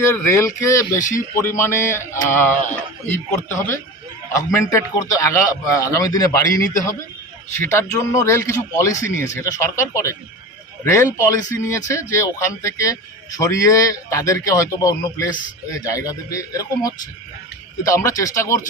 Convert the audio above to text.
রেলকে বেশি পরিমাণে করতে হবে, অগমেন্টেড করতে, আগামী দিনে বাড়িয়ে নিতে হবে। সেটার জন্য রেল কিছু পলিসি নিয়েছে, এটা সরকার করেনি। রেল পলিসি নিয়েছে যে ওখান থেকে সরিয়ে তাদেরকে হয়তো বা অন্য প্লেস জায়গা দেবে, এরকম হচ্ছে। কিন্তু আমরা চেষ্টা করছি।